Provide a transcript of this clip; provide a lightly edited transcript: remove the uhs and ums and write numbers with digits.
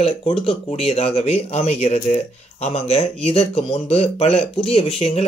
கொடுக்கக்கூடியதாகவே அமைகிறது. ஆமாங்க, இதற்கு முன்பு பல புதிய விஷயங்கள்.